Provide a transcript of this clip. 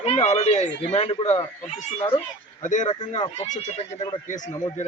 Already remand కూడా పంపిస్తున్నారు. అదే రకంగా పోక్సో చట్టం కింద కూడా కేసు నమోదు చేయడం.